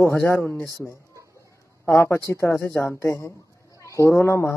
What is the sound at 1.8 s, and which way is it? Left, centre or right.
Speech, left.